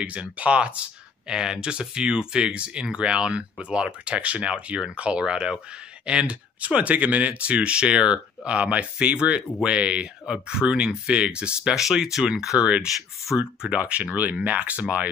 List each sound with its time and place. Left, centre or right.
0.0 s speech: right
11.7 s speech: centre
12.5 s speech: right